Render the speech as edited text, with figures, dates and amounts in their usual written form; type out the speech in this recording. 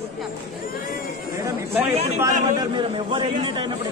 Madam, ఎక్కువ ఎప్పుడు బాధపడ్డారు మీరు? ఎవరు ఎలిమినేట్ అయినప్పుడు?